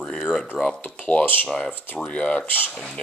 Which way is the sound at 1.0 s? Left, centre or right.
Left.